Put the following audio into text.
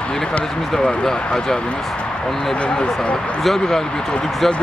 Yeni kalecimiz de vardı Hacı abimiz. Onun ellerine de sağlık. Güzel bir galibiyet oldu. Güzel bir